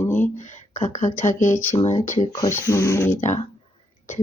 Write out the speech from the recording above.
각각 자기의 짐을 질 것임이니라.